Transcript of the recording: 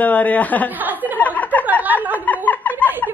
പറയാ?